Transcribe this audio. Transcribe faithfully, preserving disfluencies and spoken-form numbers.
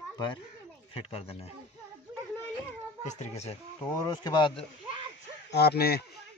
बाहर फिट कर देना है इस तरीके से। तो और उसके बाद आपने।